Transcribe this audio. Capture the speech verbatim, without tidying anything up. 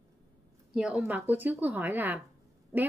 Nhiều ông bà cô chú cứ hỏi là bé.